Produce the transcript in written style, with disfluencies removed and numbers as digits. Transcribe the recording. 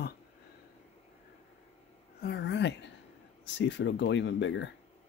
All right. Let's see if it'll go even bigger.